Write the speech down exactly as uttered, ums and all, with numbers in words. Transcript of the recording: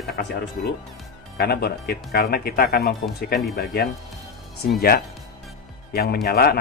Kita kasih arus dulu karena karena kita akan memfungsikan di bagian senja yang menyala.